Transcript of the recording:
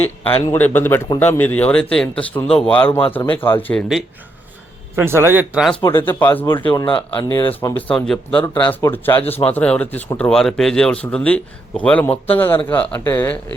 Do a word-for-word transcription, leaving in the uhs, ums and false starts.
ఆయన కూడా ఇబ్బంది పెట్టకుండా మీరు ఎవరైతే ఇంట్రెస్ట్ ఉందో వారు మాత్రమే కాల్ చేయండి ఫ్రెండ్స్. అలాగే ట్రాన్స్పోర్ట్ అయితే పాసిబిలిటీ ఉన్న అన్ని ఏరియాస్ పంపిస్తామని చెప్తున్నారు. ట్రాన్స్పోర్ట్ ఛార్జెస్ మాత్రం ఎవరైతే తీసుకుంటారో వారే పే చేయవలసి ఉంటుంది. ఒకవేళ మొత్తంగా కనుక అంటే.